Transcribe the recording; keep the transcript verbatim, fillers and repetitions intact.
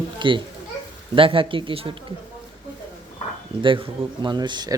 কি দেখা, কি কি শুটকি দেখুক মানুষ।